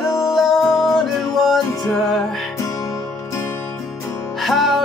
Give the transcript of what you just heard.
Alone and wonder how.